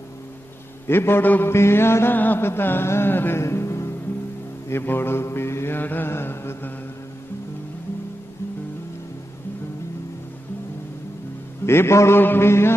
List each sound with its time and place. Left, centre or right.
0.8 s mantra: left
11.6 s mantra: left